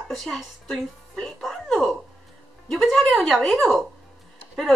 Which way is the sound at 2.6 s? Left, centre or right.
Centre.